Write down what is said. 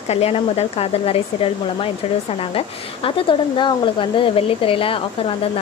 கல்யாணம் முதல் காதல் வரை சீரியல் மூலமாக இன்ட்ரடியூஸ் ஆனாங்க. அதை தொடர்ந்து அவங்களுக்கு வந்து வெள்ளித்திரையில் ஆஃபர் வந்திருந்தாலும்.